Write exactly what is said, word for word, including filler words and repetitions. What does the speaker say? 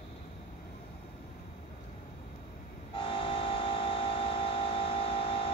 (no speech)